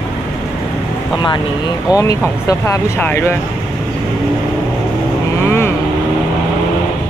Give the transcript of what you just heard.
ประมาณนี้ โอ้ มีของเสื้อผ้าผู้ชายด้วย